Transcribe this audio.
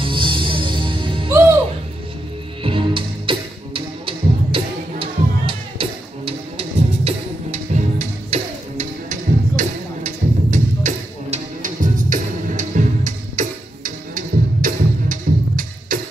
Move!